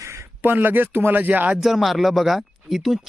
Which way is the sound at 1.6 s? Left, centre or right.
Centre.